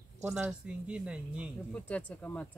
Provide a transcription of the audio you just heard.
Kuna zingine nyingi. Hebu taja kama.